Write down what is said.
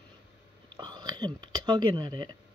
Oh, look at him tugging at it.